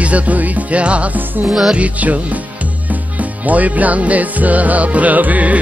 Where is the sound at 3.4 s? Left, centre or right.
Right.